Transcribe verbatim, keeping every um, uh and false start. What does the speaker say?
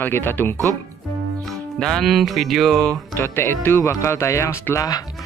Kita tungkup, dan video cotek itu bakal tayang setelah.